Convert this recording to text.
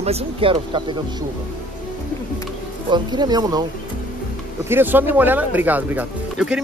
Mas eu não quero ficar pegando chuva. Pô, eu não queria mesmo, não. Eu queria só me molhar na... Obrigado, obrigado. Eu queria